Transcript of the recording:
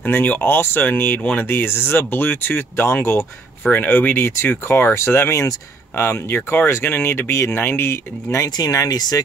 And then you also need one of these. This is a Bluetooth dongle for an OBD2 car. So that means your car is going to need to be in 1996